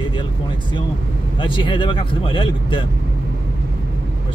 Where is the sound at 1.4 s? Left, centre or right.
Left.